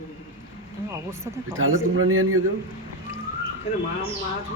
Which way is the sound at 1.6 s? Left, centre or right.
Right.